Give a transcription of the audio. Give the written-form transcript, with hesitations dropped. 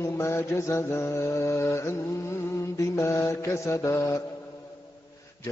جزاء بما كسبا.